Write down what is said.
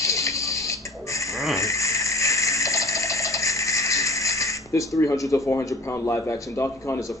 This 300 to 400 pound live action Donkey Kong is a